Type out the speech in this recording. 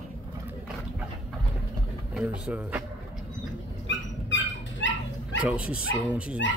There's tell she's swollen. She's in